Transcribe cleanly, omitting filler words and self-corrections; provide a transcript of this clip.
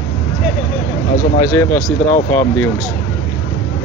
Also mal sehen, was die drauf haben, die Jungs.